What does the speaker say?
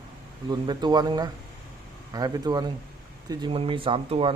หลุนไปตัวหนึ่งนะ หายไปตัวหนึ่งที่จริงมันมี3ตัว